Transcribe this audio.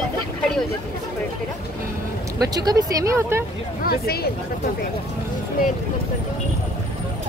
खड़ी हो जाती है परेड पे ना। बच्चों का भी सेम ही होता है? हाँ, सही है, सबका सेम। इसमें कम करके।